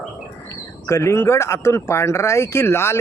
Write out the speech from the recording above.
कलिंगड आतून पांढरा आहे की लाल?